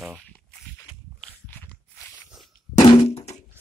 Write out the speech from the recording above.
So.